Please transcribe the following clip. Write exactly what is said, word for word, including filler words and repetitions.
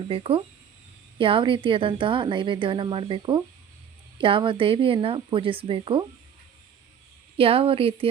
ಮಾಡಬೇಕು, ಯಾವ ರೀತಿಯಾದಂತಹ ನೈವೇದ್ಯವನ್ನು ಮಾಡಬೇಕು, ಯಾವ ದೇವಿಯನ್ನು ಪೂಜಿಸಬೇಕು, ಯಾವ ರೀತಿಯ.